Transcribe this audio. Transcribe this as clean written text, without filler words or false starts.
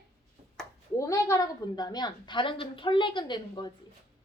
오메가라고 본다면 다른 근은 켤레근 되는 거지.